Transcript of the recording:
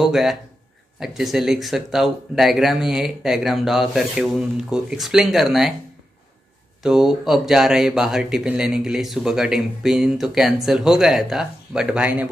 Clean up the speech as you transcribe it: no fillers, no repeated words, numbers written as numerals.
हो गया, अच्छे से लिख सकता हूँ। डायग्राम ही है, डायग्राम ड्रॉ करके उनको एक्सप्लेन करना है। तो अब जा रहे हैं बाहर टिफ़िन लेने के लिए। सुबह का टिफ़िन तो कैंसिल हो गया था, बट भाई ने।